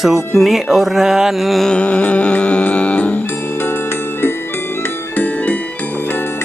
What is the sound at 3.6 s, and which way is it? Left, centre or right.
Music, left.